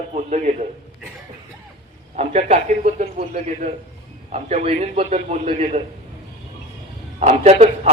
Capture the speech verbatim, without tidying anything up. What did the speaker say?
बोललं गेलं, आमच्या काकींबद्दल बोललं गेलं, आमच्या वहिनींबद्दल बोललं गेलं, आमच्यातच.